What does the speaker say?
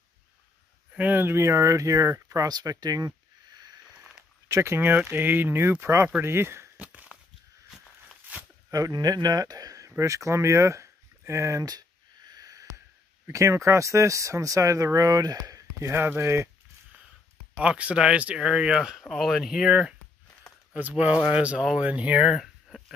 And we are out here prospecting, checking out a new property out in Nitinat, British Columbia, and we came across this on the side of the road. You have a oxidized area all in here, as well as all in here.